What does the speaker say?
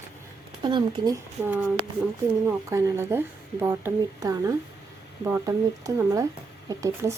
അപ്പോൾ നമുക്കിനി നോക്കാനുള്ളത് bottom വിഡ്ത്താണ്. Bottom width നമ്മൾ 8 +